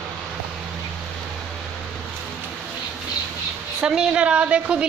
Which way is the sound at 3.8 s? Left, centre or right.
Centre.